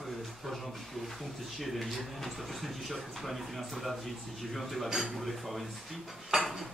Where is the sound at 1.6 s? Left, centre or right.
Centre.